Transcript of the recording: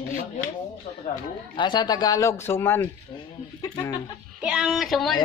Sa Tagalog. Ah, sa Tagalog, suman. Ti ang suman.